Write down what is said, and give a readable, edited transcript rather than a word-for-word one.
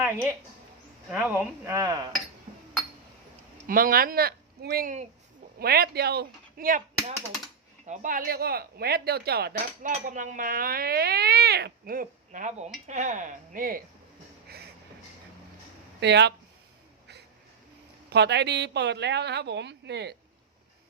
อย่างนี้ นะครับผม มางั้นนะวิ่งแวดเดียวเงียบนะครับผมแถวบ้านเรียกว่าแวดเดียวจอดนะครับ รอบกำลังมา งืบนะครับผม นี่ นี่ครับ port ID เปิดแล้วนะครับผมนี่